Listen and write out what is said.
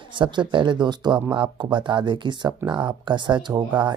सबसे पहले दोस्तों हम आपको बता दें कि सपना आपका सच होगा।